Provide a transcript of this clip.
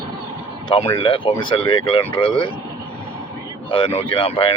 தமிழில் கொமிசல் வேக்கலன்றது. அதை நோக்கி நான் பயணம்.